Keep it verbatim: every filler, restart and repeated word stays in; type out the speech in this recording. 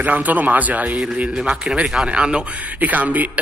Per antonomasia le, le macchine americane hanno i cambi.